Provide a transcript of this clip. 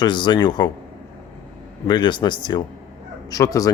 Щось занюхав. Виліз на стіл. Що ти занюхав?